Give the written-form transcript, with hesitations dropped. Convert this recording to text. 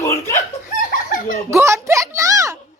घोन fake ना.